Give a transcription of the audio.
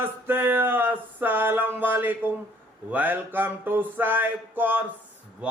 నమస్తే, అస్సలం వాలేకుమ్. Welcome to Saib cars.